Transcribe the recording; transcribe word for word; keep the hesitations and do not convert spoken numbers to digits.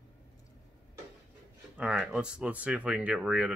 All right, let's let's see if we can get Rhea to